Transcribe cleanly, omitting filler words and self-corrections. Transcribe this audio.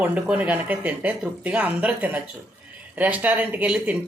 వండుకొని కనుక తింటే తృప్తిగా అందరూ తినచ్చు. రెస్టారెంట్కి వెళ్ళి తింటే.